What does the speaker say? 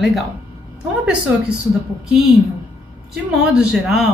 Legal. Então, uma pessoa que estuda pouquinho, de modo geral,